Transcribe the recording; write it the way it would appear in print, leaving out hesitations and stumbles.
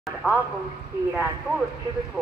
Avgångstid är 12.22.